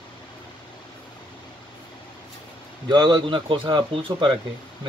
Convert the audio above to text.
Yo hago algunas cosas a pulso para que me